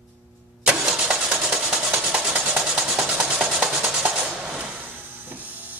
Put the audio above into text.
(no speech)